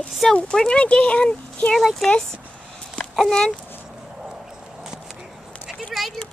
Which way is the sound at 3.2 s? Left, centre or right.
Centre.